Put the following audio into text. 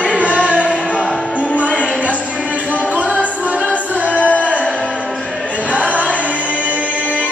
ומה הרגשתי בכלל כל הזמן הזה? אלייך.